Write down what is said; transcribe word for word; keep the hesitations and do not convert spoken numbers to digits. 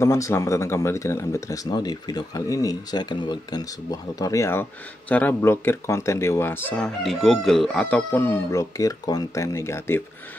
Teman, selamat datang kembali di channel M D Tresno. Di video kali ini saya akan membagikan sebuah tutorial cara blokir konten dewasa di Google ataupun memblokir konten negatif.